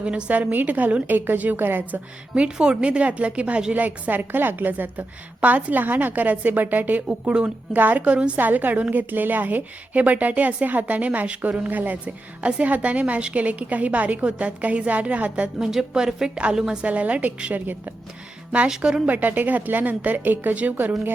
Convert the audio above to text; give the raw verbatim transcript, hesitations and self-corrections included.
चवीनुसार मीठ घालून एकजीव करायचं. मीठ फोडणीत घातलं की भाजीला एकसारखं लागलं जातं. पाच लहान आकाराचे बटाटे उकडून गार करून साल काढून घेतलेले आहे. हे बटाटे असे हाताने मॅश करून घालायचे. असे हाताने मॅश केले की काही बारीक होतात, काही जाड राहतात, म्हणजे परफेक्ट आलू मसाल्याला टेक्स्चर येतं. मॅश करून बटाटे घातल्यानंतर एकजीव करून घ्यायचं.